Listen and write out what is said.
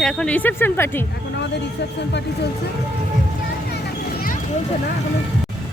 এখন reception party. এখন আমাদের রিসেপশন পার্টি চলছে, চলছে না এখনো।